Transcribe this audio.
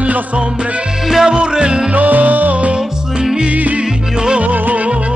Los hombres, me aburren los niños.